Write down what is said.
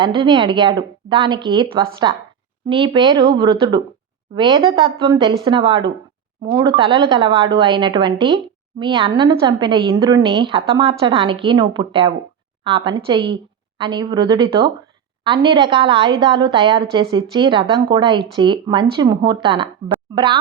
తండ్రిని అడిగాడు. దానికి త్వష్ట, నీ పేరు వృతుడు, వేదతత్వం తెలిసినవాడు, 3 తలలు గలవాడు అయినటువంటి మీ అన్నను చంపిన ఇంద్రుణ్ణి హతమార్చడానికి నువ్వు పుట్టావు, ఆ పని చెయ్యి అని వృదుడితో అన్ని రకాల ఆయుధాలు తయారు చేసి ఇచ్చి రథం కూడా ఇచ్చి మంచి ముహూర్తాన.